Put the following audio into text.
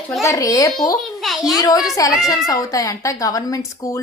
యాక్చువల్గా రేపు ఈ రోజు సెలక్షన్స్ అవుతాయంట గవర్నమెంట్ స్కూల్.